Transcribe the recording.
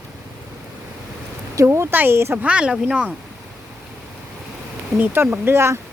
จูใต้สะพานแล้วพี่น้อง อันนี้ต้นบักเดื่อ